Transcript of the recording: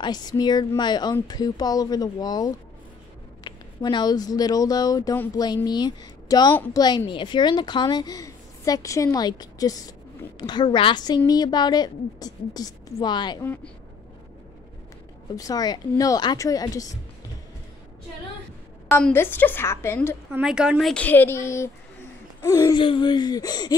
I smeared my own poop all over the wall when I was little, though. Don't blame me. Don't blame me. If you're in the comment section, like, just harassing me about it, just why? I'm sorry. No, actually, I just... Jenna? This just happened. Oh my god, my kitty.